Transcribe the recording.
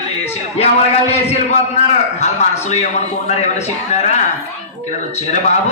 ఎవరికల్లా వేసి వెళ్ళిపోతున్నారు. వాళ్ళ మనసులో ఏమనుకుంటున్నారు, ఏమైనా చెప్తున్నారా? ఇలా వచ్చారా బాబు.